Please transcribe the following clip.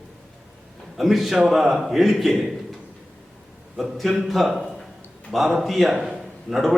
ಅಮಿತ್ ಶಾ ಅವರ ಹೇಳಿಕೆ ಅತ್ಯಂತ ಭಾರತೀಯ ನಡವಳಿಕೆ.